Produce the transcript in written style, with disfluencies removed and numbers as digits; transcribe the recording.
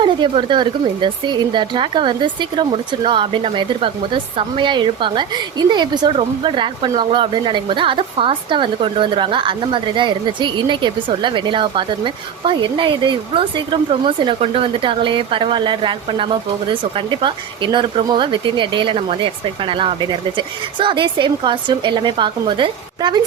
மகாநதியை பொறுத்த வரைக்கும் இந்த ட்ராக்கை வந்து சீக்கிரம் முடிச்சிடணும் அப்படின்னு நம்ம எதிர்பார்க்கும் போது செம்மையாக இழுப்பாங்க. இந்த எபிசோட் ரொம்ப ட்ராக் பண்ணுவாங்களோ அப்படின்னு நினைக்கும் போது அதை ஃபாஸ்ட்டாக வந்து கொண்டு வந்துருவாங்க. அந்த மாதிரி தான் இருந்துச்சு இன்னைக்கு எபிசோடில். வெண்ணிலாவை பார்த்ததுமே, பா என்ன இது, இவ்வளோ சீக்கிரம் ப்ரொமோஷனை கொண்டு வந்துட்டாங்களே, பரவாயில்ல, ட்ராக் பண்ணாமல் போகுது. ஸோ கண்டிப்பாக இன்னொரு ப்ரோமோவை வித்தின் எ டேல நம்ம வந்து எக்ஸ்பெக்ட் பண்ணலாம் அப்படின்னு இருந்துச்சு. ஸோ அதே சேம் காஸ்டியூம் எல்லாமே பார்க்கும்போது பிரவீன்.